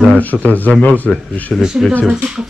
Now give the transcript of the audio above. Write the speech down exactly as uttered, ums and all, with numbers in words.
Да, что-то замерзли, решили прийти. Решили, да, зайти в кафе.